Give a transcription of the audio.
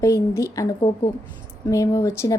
అయిపోయింది అనుకోకు. మేము వచ్చిన.